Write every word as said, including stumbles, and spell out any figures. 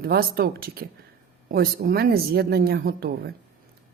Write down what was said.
Два стовпчики. Ось у мене з'єднання готове.